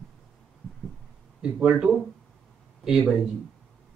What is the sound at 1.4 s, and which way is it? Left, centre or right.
Speech, centre.